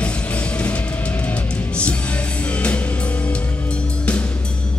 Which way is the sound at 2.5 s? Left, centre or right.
Centre.